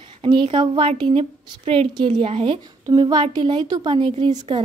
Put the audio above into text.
आणि एका वाटीने स्प्रेड केली आहे. तुम्ही वाटीलाही तुपाने ग्रीस करा.